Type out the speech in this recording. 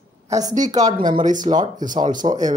SD card memory slot is also available.